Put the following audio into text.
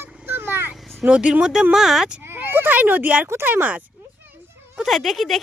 নদীর মধ্যে মাছ? কোথায় নদী আর কোথায় মাছ? কোথায়? দেখি দেখি।